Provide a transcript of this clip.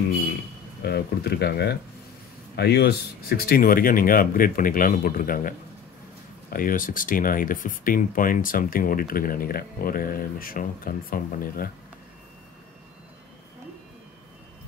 கொடுத்துருக்காங்க. iOS 16 வரைக்கும் நீங்கள் அப்கிரேட் பண்ணிக்கலாம்னு போட்டிருக்காங்க. iOS 16 இது 15 பாயிண்ட் சம்திங் ஓடிட்டுருக்குன்னு நினைக்கிறேன். ஒரு நிமிஷம் கன்ஃபார்ம் பண்ணிடுறேன்.